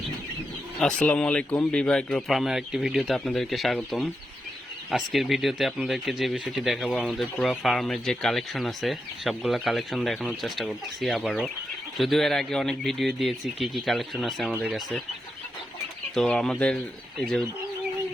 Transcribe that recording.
আসসালামু আলাইকুম, বিবা এগ্রো ফার্মের একটি ভিডিওতে আপনাদেরকে স্বাগতম। আজকের ভিডিওতে আপনাদেরকে যে বিষয়টি দেখাবো, আমাদের পুরো ফার্মের যে কালেকশন আছে সবগুলা কালেকশন দেখানোর চেষ্টা করতেছি আবারও। যদিও এর আগে অনেক ভিডিও দিয়েছি কি কি কালেকশন আছে আমাদের কাছে। তো আমাদের এই যে